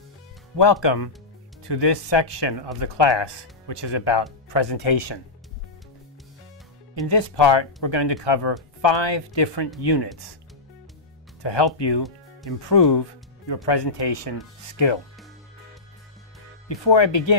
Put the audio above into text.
Welcome to this section of the class, which is about presentation. In this part, we're going to cover 5 different units to help you improve your presentation skill. Before I begin,